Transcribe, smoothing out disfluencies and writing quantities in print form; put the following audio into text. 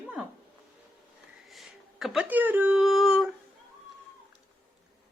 Kapatıyorum.